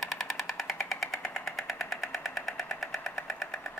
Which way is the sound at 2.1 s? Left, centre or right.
Centre.